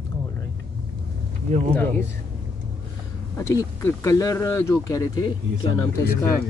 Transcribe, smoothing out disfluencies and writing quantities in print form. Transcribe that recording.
Alright, ये हो गया। नाइस। अच्छा, ये कलर जो कह रहे थे, क्या नाम था इसका?